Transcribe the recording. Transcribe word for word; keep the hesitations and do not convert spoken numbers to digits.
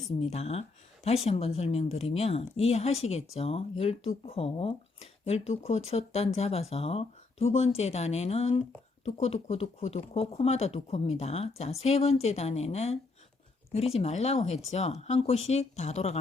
습니다. 다시 한번 설명드리면 이해하시겠죠? 열두 코, 열두 코 첫 단 잡아서 두 번째 단에는 두 코, 두 코, 두 코, 두 코, 코마다 두 코입니다. 자, 세 번째 단에는 늘리지 말라고 했죠? 한 코씩 다 돌아갑니다.